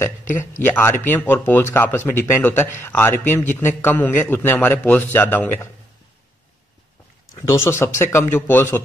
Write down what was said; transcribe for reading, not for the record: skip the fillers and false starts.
है, ठीक है। ये आरपीएम और पोल्स का आपस में डिपेंड होता है। आरपीएम जितने कम होंगे उतने हमारे पोल्स ज्यादा होंगे। दोस्तों सबसे कम जो पोल्स होते